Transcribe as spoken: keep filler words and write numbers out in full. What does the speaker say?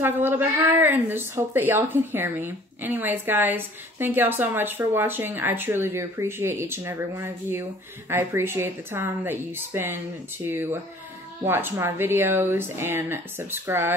Talk a little bit higher and just hope that y'all can hear me. Anyways, guys, thank y'all so much for watching. I truly do appreciate each and every one of you. I appreciate the time that you spend to watch my videos and subscribe.